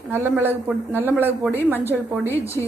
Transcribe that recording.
நல்ல மிளகு பொடி, மஞ்சள் பொடி,